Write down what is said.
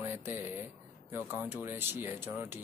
လည်းတဲ့တယ်ပြီးတော့ကောင်းကျိုးလည်းရှိတယ်ကျွန်တော်တို့ဒီ။